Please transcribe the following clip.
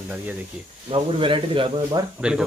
अंदर ये देखिए। मैं आपको वैरायटी दिखाता हूँ एक बार। बिल्कुल।